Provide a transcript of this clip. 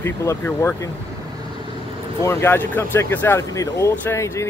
People up here working for him, guys. You come check us out if you need an oil change,